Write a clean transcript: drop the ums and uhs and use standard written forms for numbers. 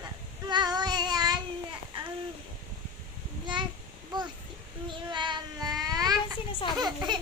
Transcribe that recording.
Mawala na ang glass boss ni Mama. Ano ba sinasabi mo?